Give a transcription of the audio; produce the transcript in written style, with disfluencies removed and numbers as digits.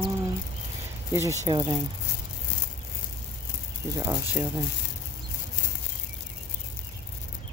These are shielding. These are all shielding.